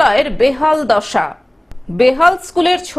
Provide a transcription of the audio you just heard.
বেহাল দশা। বেহাল স্কুলের।